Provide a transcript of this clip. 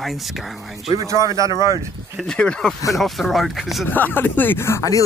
Skylines. We were driving down the road and went off the road because of I nearly.